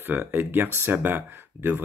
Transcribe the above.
Edgar Sabat devrait